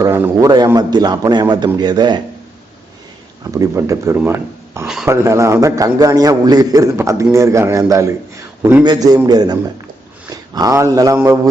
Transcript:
ஊரை ஏமாத்திடலாம், அப்பனை ஏமாற்ற முடியாதே. அப்படிப்பட்ட பெருமாள் ஆள் நலம் தான் கங்காணியாக உள்ளே இருந்து பார்த்துக்கினே இருக்காங்க. அந்த ஆள் உண்மையாக செய்ய முடியாது. நம்ம ஆள் நலம்.